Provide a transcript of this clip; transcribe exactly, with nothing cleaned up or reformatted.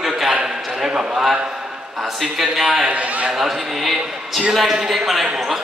เดียวกันจะได้แบบว่า หา sync กันง่ายอะไรเงี้ยแล้วทีนี้ชื่อแรกที่เด้งมาในหัวก็